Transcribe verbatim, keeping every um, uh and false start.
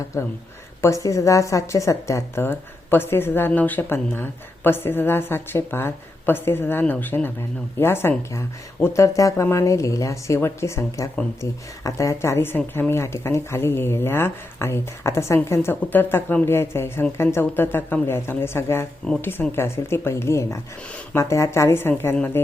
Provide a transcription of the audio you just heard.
क्रम पस्तीस हजार सातशे सत्याहत्तर, पस्तीस हजार नऊशे पन्नास, पस्तीस हजार सातशे पाच, पस्तीस हजार नऊशे नव्याण्णव या संख्या उतरत्या क्रमाने लिहिल्या, शेवटची संख्या कोणती? आता या चारही संख्या मी या ठिकाणी खाली लिहिलेल्या आहेत. आता संख्यांचा उतरता क्रम लिहायचा आहे. संख्यांचा उतरता क्रम लिहायचा म्हणजे सगळ्यात मोठी संख्या असेल ती पहिली येणार. मग आता या चारही संख्यांमध्ये.